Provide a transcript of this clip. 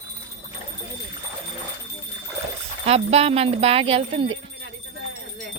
అబ్బా, మంది బాగా వెళ్తుంది.